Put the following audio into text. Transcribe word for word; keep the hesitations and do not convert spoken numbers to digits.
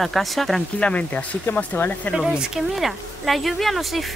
A casa tranquilamente, así que más te vale hacerlo bien. Pero Es que mira, la lluvia nos